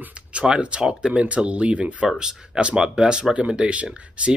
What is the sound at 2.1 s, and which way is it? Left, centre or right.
Speech, right.